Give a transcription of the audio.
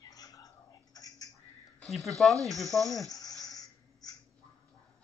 Il peut parler, il peut parler.